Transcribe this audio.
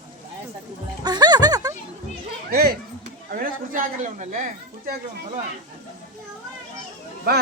ಏ, ಅವೇನ ಕುರ್ಚಿ ಹಾಕಿರಲ್ಲ ಅವನಲ್ಲೇ, ಕುರ್ಚಿ ಹಾಕಿರ ಒಂದ್ಸಲ. ಬಾ.